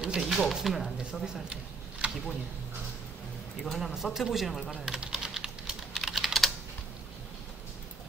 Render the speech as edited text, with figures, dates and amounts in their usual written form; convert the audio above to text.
요새 이거 없으면 안 돼. 서비스 할 때 기본이야. 이거 하려면 certbot이라는 걸 깔아야 돼.